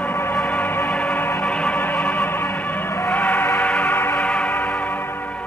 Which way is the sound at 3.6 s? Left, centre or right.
Left.